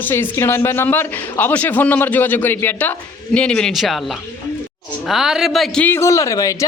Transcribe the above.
অবশ্যই স্ক্রিনে 9 by number, অবশ্যই ফোন নাম্বার যোগাযোগ করে পেয়ারটা নিয়ে নেবেন ইনশাআল্লাহ। আরে ভাই, কি করলো রে ভাই এটা?